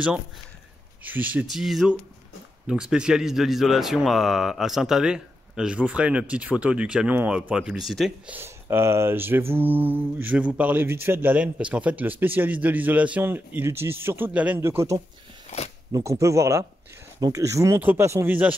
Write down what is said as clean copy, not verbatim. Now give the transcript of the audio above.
Gens, je suis chez Tiiso, donc spécialiste de l'isolation à Saint-Avé. Je vous ferai une petite photo du camion pour la publicité. Je vais vous parler vite fait de la laine, parce qu'en fait, le spécialiste de l'isolation, il utilise surtout de la laine de coton. Donc on peut voir là. Donc je vous montre pas son visage.